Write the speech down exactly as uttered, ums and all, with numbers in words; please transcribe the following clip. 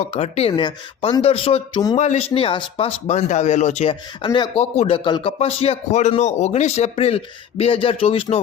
ઘટીને પંદરસો ચુમ્માલીસની આસપાસ બંધ આવેલો છે. અને કોકુડકલ કપાસિયા ખોળનો ઓગણીસ એપ્રિલ બે હજાર ચોવીસનો.